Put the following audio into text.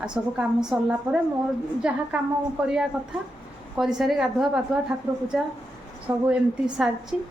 ଆଉ ସବୁ କାମ ସରିଲା ପରେ ମୋର ଯାହା କାମ କରିବା କଥା କରିସାରି ଗାଧୁଆ ପାଧୁଆ, ଠାକୁର ପୂଜା ସବୁ ଏମିତି ସାରିଛି।